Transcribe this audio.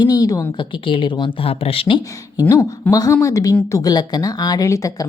15 ಅಂಕಕ್ಕೆ ಕೇಳಿರುವಂತಹ ಪ್ರಶ್ನೆ. ಇನ್ನು ಮಹಮ್ಮದ್ ಬಿನ್ ತುಘಲಕನ ಆಡಳಿತ ಕ್ರಮ.